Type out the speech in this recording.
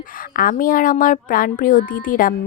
আমি আর আমার প্রাণপ্রিয় দিদিরা।